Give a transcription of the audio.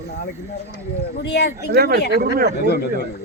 முடியாது. அதே மாதிரி பொறுமையா.